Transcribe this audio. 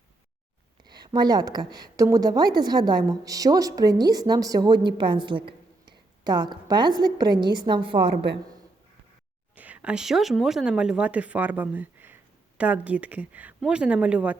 Малятка, тому давайте згадаємо, що ж приніс нам сьогодні пензлик. Так, пензлик приніс нам фарби. А що ж можна намалювати фарбами? Так, дітки, можна намалювати.